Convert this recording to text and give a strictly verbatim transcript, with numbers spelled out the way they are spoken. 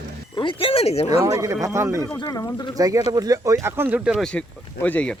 উনি কেন নিয়েছেন? আমার এখানে ভাতার নেই। জায়গাটা বললে ওই এখন ঝুটটা রয়েছে ওই জায়গাটা।